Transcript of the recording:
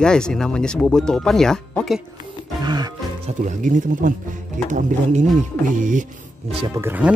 Guys, ini namanya si Bobo Topan ya. Oke. Nah, satu lagi nih teman-teman. Kita ambil yang ini nih. Wih, ini siapa gerangan?